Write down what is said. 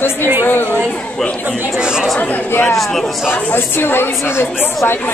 Supposed to be rude. Well, you were awesome. Yeah. I just love the song. I was too lazy to spike my.